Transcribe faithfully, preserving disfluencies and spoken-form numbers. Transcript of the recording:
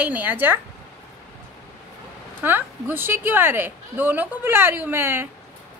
ही नहीं, आजा। हाँ, गुस्से क्यों आ रहे? दोनों को बुला रही हूँ मैं।